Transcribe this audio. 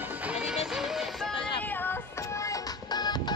Ini guys, Instagram.